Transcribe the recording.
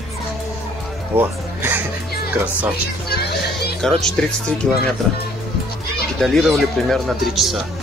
О, красавчик. Короче, 33 километра. Педалировали примерно 3 часа.